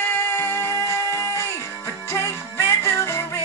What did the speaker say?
But take me to the